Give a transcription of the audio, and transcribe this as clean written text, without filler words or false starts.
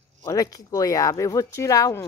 Olha que goiaba. Eu vou tirar um.